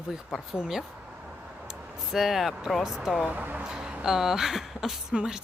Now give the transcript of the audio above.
Нових парфумів. Це просто смерть.